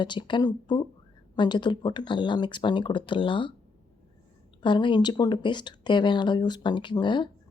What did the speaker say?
Chicken உப்பு மஞ்சத்தூள் போட்டு நல்லா மிக்ஸ் பண்ணி கொடுத்துடலாம். பாருங்கள், இஞ்சி பூண்டு பேஸ்ட் தேவையான அளவு யூஸ் பண்ணிக்கோங்க.